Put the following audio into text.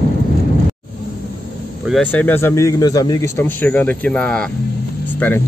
Pois é isso aí, minhas amigas, meus amigos, estamos chegando aqui na... Espera aí.